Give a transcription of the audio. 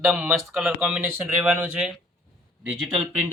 એકદમ મસ્ત colour combination રહેવાનું છે. Digital print.